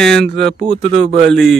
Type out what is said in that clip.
ପୁତ୍ରୁ ବଲି।